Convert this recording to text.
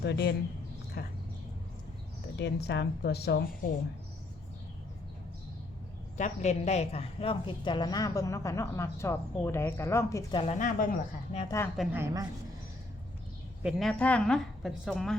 ตัวเด่นค่ะ ตัวเด่นสามตัวสองคู่ จับเล่นได้ค่ะลองพิจารณาเบิ่งเนาะค่ะเนาะมักชอบคู่ใดก็ลองพิจารณาเบิ่งล่ะค่ะ แนวทางเป็นไห้มา เป็นแนวทางเนาะเป็นส่งมา